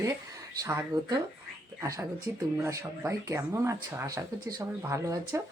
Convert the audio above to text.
স্বাগত। আশা করছি তোমরা সবাই কেমন আছো? আশা করছি সবাই ভালো আছো।